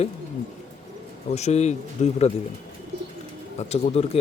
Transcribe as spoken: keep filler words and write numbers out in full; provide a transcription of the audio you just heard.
অবশ্যই দুই ফোঁটা দিবেন বাচ্চা কবুতরকে।